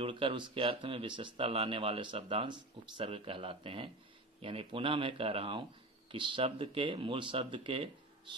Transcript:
जुड़कर उसके अर्थ में विशेषता लाने वाले शब्दांश उपसर्ग कहलाते हैं। यानी पुनः मैं कह रहा हूं कि शब्द के मूल शब्द के।